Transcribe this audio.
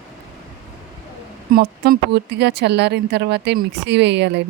మొత్తం పూర్తిగా చల్లారిన తర్వాతే మిక్సీ వేయాలండి.